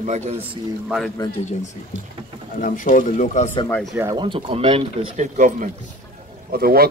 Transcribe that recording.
Emergency Management Agency, and I'm sure the local SEMA is here. I want to commend the state government for the work.